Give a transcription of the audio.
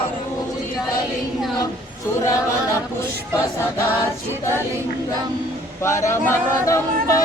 పూజితలింగం సురవన Pushpa సదార్చితలింగం పరమపదం.